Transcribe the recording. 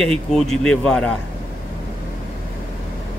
QR Code levará.